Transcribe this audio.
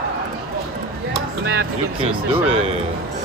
I may have to give You can do Zeus a shot. it.